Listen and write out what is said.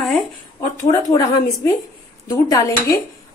है और थोड़ा थोड़ा हम इसमें दूध डालेंगे।